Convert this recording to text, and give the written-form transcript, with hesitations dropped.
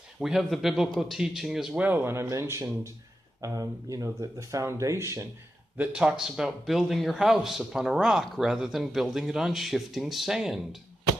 We have the biblical teaching as well, and I mentioned, the foundation that talks about building your house upon a rock rather than building it on shifting sand.